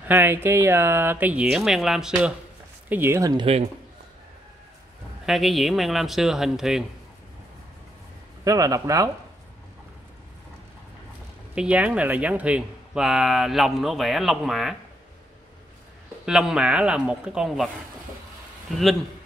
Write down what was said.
Hai cái dĩa men lam xưa, cái dĩa hình thuyền, hai cái dĩa men lam xưa hình thuyền rất là độc đáo. Cái dáng này là dáng thuyền và lòng nó vẽ long mã. Long mã là một cái con vật linh.